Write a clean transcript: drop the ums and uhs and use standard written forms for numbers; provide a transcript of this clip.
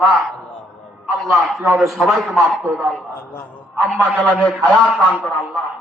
আল্লাহ, তুমি আমাদের সবাইকে মাফ করে দাও আল্লাহ। আম্মা কালা নেক হায়াত দান করো আল্লাহ।